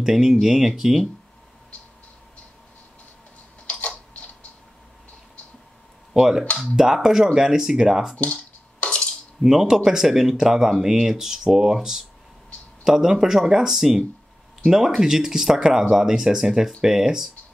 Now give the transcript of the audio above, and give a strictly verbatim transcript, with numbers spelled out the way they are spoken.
Tem ninguém aqui. Olha, dá pra jogar nesse gráfico. Não tô percebendo travamentos fortes. Tá dando pra jogar sim. Não acredito que está cravado em sessenta F P S.